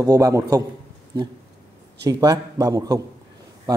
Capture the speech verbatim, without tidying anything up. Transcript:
Lenovo ba một không nhé, ThinkPad ba một không.